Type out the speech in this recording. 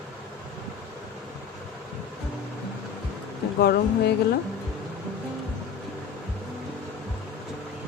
গরম হয়ে গেল।